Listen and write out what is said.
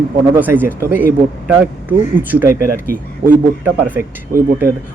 15 সাইজের, তবে এই বোর্ডটা একটু উঁচু টাইপের আর কি। ওই বোর্ডটা পারফেক্ট, ওই বোর্ডের।